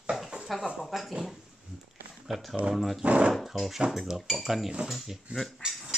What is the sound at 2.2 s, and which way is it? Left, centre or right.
Speech, centre.